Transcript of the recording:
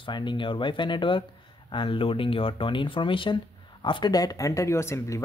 Finding your Wi-Fi network and loading your Towny information. After that, enter your Simply